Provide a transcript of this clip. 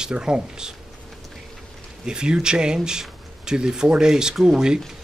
Their homes. If you change to the 4-day school week,